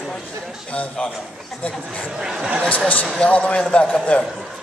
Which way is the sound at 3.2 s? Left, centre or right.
Left.